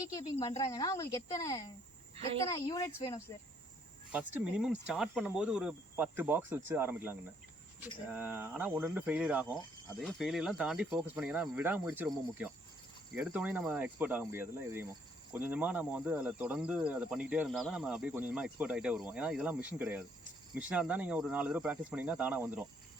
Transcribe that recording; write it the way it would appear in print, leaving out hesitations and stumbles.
Keeping பண்றாங்கன்னா உங்களுக்கு எத்தனை எத்தனை யூனிட்ஸ் வேணும் sir? First minimum start பண்ணும்போது ஒரு 10 பாக்ஸ் வச்சு ஆரம்பிக்கலாங்கன்னு. ஆனால் ஒன்று ரெண்டு ஃபெயிலியர் ஆகும். அதையும் ஃபெயிலியர்லாம் தாண்டி ஃபோக்கஸ் பண்ணி, ஏன்னா விடாமுயற்சி ரொம்ப முக்கியம். எடுத்தோடனே நம்ம எக்ஸ்பர்ட் ஆக முடியாதுல்ல எதையும். கொஞ்சம் கொஞ்சமாக நம்ம வந்து அதில் தொடர்ந்து அதை பண்ணிக்கிட்டே இருந்தால் தான் நம்ம அப்படியே கொஞ்சம் கொஞ்சமாக எக்ஸ்பர்ட் ஆகிட்டே வருவோம். ஏன்னா இதெல்லாம் மிஷின் கிடையாது. மிஷினாக இருந்தால் நீங்கள் ஒரு 4 தடவை ப்ராக்டிஸ் பண்ணிங்கன்னா தானாக வந்துடும்.